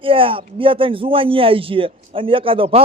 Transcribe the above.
એ બે ત્રણ જુવાની આવી છે અને એકાદો ભાવ.